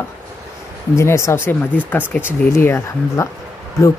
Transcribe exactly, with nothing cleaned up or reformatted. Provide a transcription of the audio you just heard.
Engineer साहब से मस्जिद का स्केच ले लिया अल्हम्दुलिल्लाह। ब्लू।